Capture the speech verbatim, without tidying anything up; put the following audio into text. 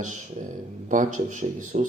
Бачивши Ісуса,